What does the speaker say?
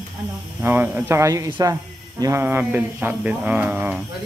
Ano? Oh, at saka yung isa, yung half bed.